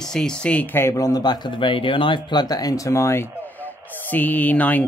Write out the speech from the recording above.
CC cable on the back of the radio, and I've plugged that into my CE9